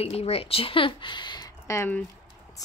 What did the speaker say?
Rich.